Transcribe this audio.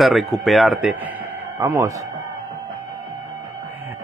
A recuperarte. Vamos.